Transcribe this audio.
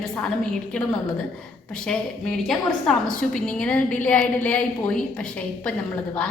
സാധനം മേടിക്കണം എന്നുള്ളത്. പക്ഷേ മേടിക്കാൻ കുറച്ച് താമസിച്ചു, പിന്നെ ഇങ്ങനെ ഡിലേ ആയി ഡിലേ ആയി പോയി. പക്ഷേ ഇപ്പം നമ്മളത്.